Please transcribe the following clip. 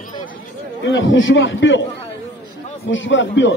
Ина Хушвахт биё. Хушвахт биё.